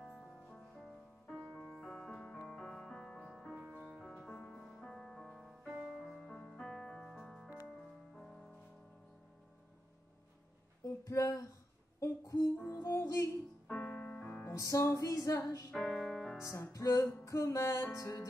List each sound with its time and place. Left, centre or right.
0.0 s music: centre
1.2 s music: centre
4.6 s music: centre
10.9 s music: left
12.0 s a sound: left
12.7 s music: left
13.7 s piano: left
14.4 s music: left
15.7 s music: centre
16.4 s music: left